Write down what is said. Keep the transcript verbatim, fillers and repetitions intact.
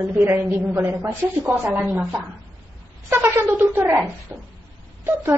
Il Divin Volere, qualsiasi cosa l'anima fa, sta facendo tutto il resto. Tutto il